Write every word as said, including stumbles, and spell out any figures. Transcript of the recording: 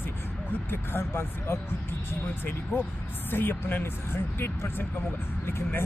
से, खुद के खान पान से और खुद की जीवन शैली को सही अपनाने से हंड्रेड परसेंट कम होगा। लेकिन मैं।